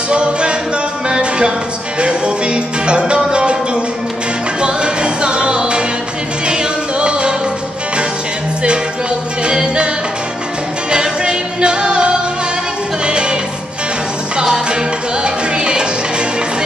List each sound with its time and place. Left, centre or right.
0.1 s music: right
9.4 s music: right
10.9 s music: right
15.2 s music: right